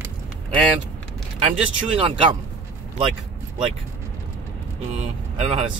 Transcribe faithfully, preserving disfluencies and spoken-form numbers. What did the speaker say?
And I'm just chewing on gum. Like, like, mm, I don't know how to